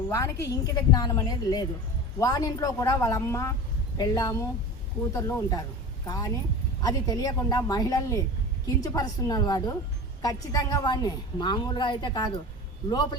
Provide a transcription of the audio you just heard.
వానికి ఇంకిత జ్ఞానం అనేది లేదు. వానింట్లో కూడా వాళ్ళ అమ్మ, పెళ్ళాము, కూతుర్లు ఉంటారు. కానీ అది తెలియకుండా మహిళల్ని కించపరుస్తున్నాడు వాడు. ఖచ్చితంగా వాడిని మామూలుగా అయితే కాదు, లోపల.